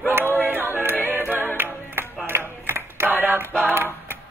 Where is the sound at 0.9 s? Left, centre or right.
Right.